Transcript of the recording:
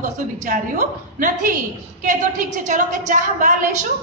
કશું વિચાર્યું નથી. કે તો ઠીક છે, ચલો, કે ચા બહાર લઈશું.